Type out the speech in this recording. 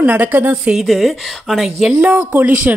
நடக்க தான் செய்யுது. ஆனால் எல்லா கொலிஷன்.